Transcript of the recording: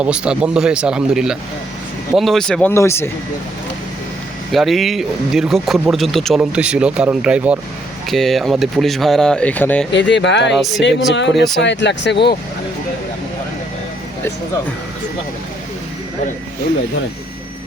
অবস্থা বন্ধ হয়েছে, আলহামদুলিল্লাহ, বন্ধ হয়েছে, বন্ধ হয়েছে। গাড়ি দীর্ঘক্ষণ পর্যন্ত চলন্তই ছিল, কারণ ড্রাইভারকে আমাদের পুলিশ ভাইরা এখানে এই যে ভাই, তারা সেফ এক্সিট করিয়েছেন। লাগছে গো। ধরেন।